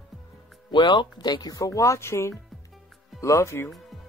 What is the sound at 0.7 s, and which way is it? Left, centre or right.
Speech, left.